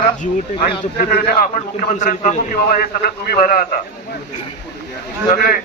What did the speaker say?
आणि तुमच्याकडे आपण मुख्यमंत्र्यांना सांगू की बाबा, हे सगळं तुम्ही भरा आता सगळे.